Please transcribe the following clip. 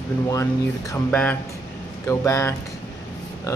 Been wanting you to come back, go back.